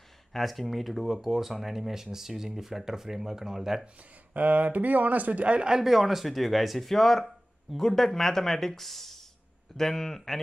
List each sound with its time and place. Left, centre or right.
0.3 s speech: centre
4.3 s speech: right
5.7 s speech: centre